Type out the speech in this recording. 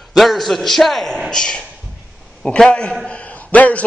There's a change. Okay? There's